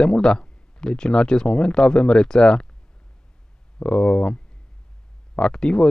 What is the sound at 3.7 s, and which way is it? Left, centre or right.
Speech, centre.